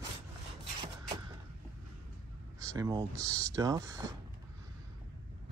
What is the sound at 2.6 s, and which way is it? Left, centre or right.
Speech, centre.